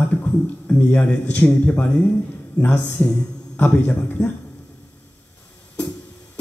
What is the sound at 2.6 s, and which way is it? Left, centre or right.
Speech, left.